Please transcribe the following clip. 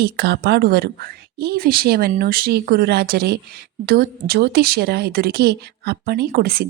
ಕಾಪಾಡುವರು. ಈ ವಿಷಯವನ್ನು ಶ್ರೀ ಗುರುರಾಜರೇ ಜ್ಯೋತಿಷ್ಯರ ಎದುರಿಗೆ ಅಪ್ಪಣೆ ಕೊಡಿಸಿದರು.